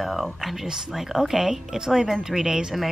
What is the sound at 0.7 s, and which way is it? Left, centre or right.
Speech, centre.